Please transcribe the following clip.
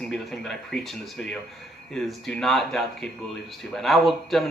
Be the thing that I preach in this video, is do not doubt the capability of this tuba. And I will